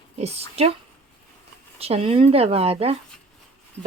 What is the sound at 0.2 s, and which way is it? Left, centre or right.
Speech, right.